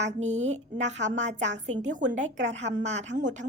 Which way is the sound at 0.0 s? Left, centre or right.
Right.